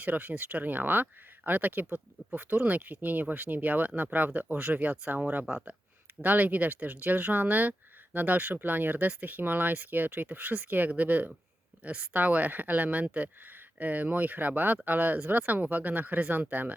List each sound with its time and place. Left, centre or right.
0.0 s speech: right